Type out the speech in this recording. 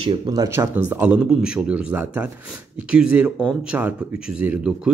Şey yok. Bunlar çarptığımızda alanı bulmuş oluyoruz zaten. 2 üzeri 10 çarpı 3 üzeri 9.